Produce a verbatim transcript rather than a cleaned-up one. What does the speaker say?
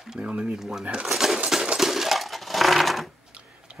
They only need one hit.